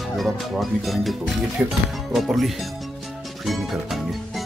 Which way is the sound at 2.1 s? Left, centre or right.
Centre.